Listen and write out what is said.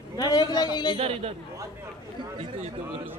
इधर इधर.